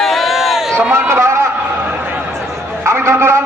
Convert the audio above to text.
সম্মানিত ভাইরা, আমি দূর দূরান্ত।